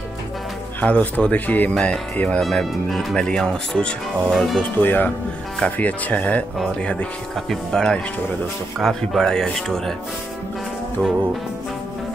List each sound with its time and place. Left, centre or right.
0.7 s speech: centre
2.4 s speech: centre
4.7 s speech: left
7.3 s speech: centre